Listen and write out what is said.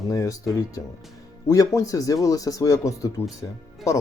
Нею століттями. У японців з'явилася своя конституція.